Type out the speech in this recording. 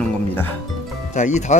겁니다. 자, 이 다음.